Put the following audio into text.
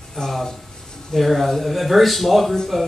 They're a very small group of